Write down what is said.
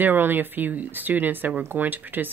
There were only a few students that were going to participate.